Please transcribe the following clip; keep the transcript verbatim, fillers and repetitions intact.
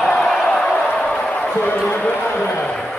Sonia Granada.